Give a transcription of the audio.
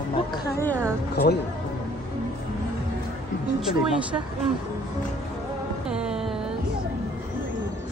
不可以啊。可以。你去问一下。嗯。Yes.